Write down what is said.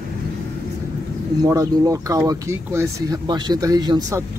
Um morador local aqui conhece bastante a região de Satuba.